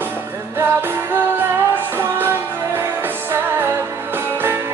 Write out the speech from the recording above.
And I'll be the last one there beside you.